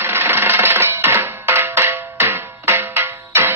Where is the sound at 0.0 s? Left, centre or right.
Right.